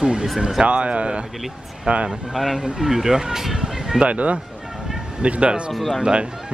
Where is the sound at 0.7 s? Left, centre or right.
Right.